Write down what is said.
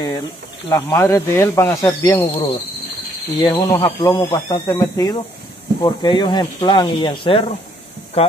Las madres de él van a ser bien ubrudas y es unos aplomos bastante metidos, porque ellos en plan y en cerro.